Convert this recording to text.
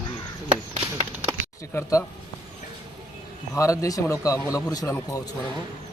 సృష్టికర్త, భారతదేశంలో ఒక మూలపురుషుడు అనుకోవచ్చు మనము.